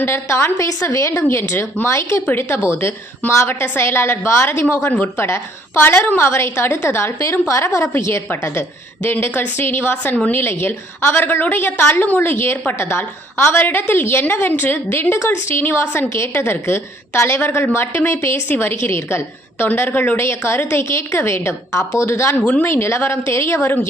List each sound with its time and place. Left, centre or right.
0.0 s a woman's voice: left
0.5 s a woman's voice: left
2.2 s a woman's voice: left
4.8 s a woman's voice: left
5.1 s a woman's voice: left
7.2 s a woman's voice: left
18.4 s a woman's voice: left
22.4 s a woman's voice: left
22.6 s a woman's voice: left